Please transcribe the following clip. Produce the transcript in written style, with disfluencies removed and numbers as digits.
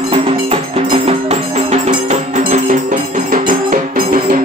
(no speech)